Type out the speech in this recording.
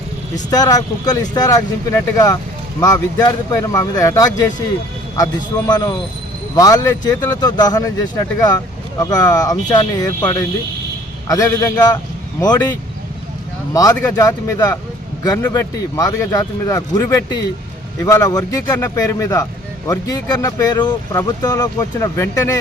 ఇస్తారా కుక్కలు ఇస్తారాకు చింపినట్టుగా మా విద్యార్థి పైన మా మీద అటాక్ చేసి ఆ దిష్టిబొమ్మను వాళ్ళే చేతులతో దహనం చేసినట్టుగా ఒక అంశాన్ని ఏర్పడింది. అదేవిధంగా మోడీ మాదిగ జాతి మీద గన్ను పెట్టి, మాదిగ జాతి మీద గురిపెట్టి ఇవాళ వర్గీకరణ పేరు మీద, వర్గీకరణ పేరు ప్రభుత్వంలోకి వచ్చిన వెంటనే.